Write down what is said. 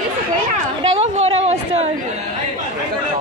এটা গো বড় বস্তা।